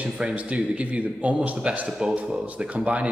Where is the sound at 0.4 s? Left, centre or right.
Right.